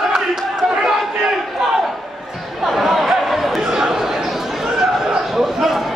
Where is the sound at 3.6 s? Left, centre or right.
Centre.